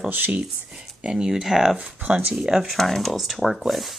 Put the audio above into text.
Sheets and you'd have plenty of triangles to work with.